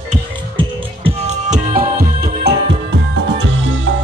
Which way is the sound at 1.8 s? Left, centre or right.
Right.